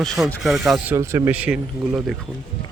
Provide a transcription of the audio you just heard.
সংস্কার কাজ চলছে, মেশিনগুলো দেখুন।